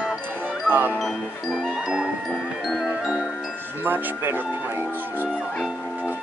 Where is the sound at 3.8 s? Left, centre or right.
Right.